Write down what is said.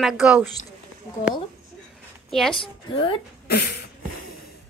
A ghost. Golem? Yes. Good.